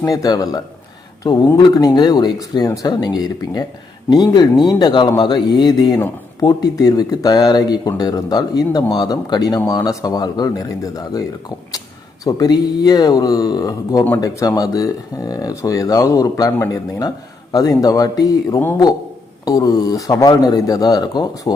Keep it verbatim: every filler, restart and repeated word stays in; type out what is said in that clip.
தேவையில்ல. ஸோ உங்களுக்கு நீங்களே ஒரு எக்ஸ்பீரியன்ஸாக நீங்கள் இருப்பீங்க. நீங்கள் நீண்ட காலமாக ஏதேனும் போட்டித் தேர்வுக்கு தயாராகி கொண்டிருந்தால் இந்த மாதம் கடினமான சவால்கள் நிறைந்ததாக இருக்கும். ஸோ பெரிய ஒரு கவர்மெண்ட் எக்ஸாம் அது, ஸோ ஏதாவது ஒரு பிளான் பண்ணியிருந்தீங்கன்னா அது இந்த வாட்டி ரொம்ப ஒரு சவால் நிறைந்ததாக இருக்கும். ஸோ.